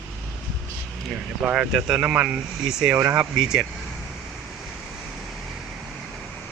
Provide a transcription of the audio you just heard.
เนี่ยเรียบร้อยจะเติมน้ำมันดีเซลนะครับ B7